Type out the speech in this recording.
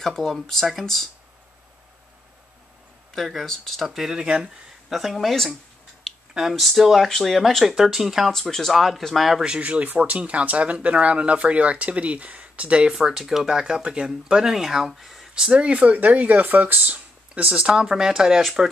Couple of seconds. There it goes. Just updated again. Nothing amazing. I'm actually at 13 counts, which is odd because my average is usually 14 counts. I haven't been around enough radioactivity today for it to go back up again. But anyhow, so there you go, folks. This is Tom from anti-proton.